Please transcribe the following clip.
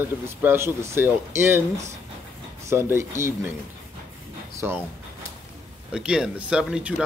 Of the special. The sale ends Sunday evening. So, again, the $72.